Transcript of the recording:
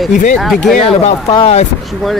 Event began about 5.